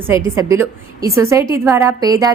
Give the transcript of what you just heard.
Society సభ్యులు. ఈ society ద్వారా పేద